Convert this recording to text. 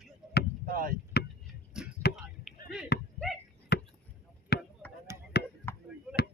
Ay.